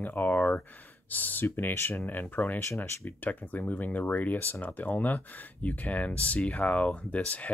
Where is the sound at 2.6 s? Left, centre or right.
Left.